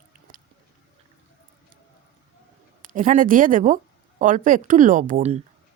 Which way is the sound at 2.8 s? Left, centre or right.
Right.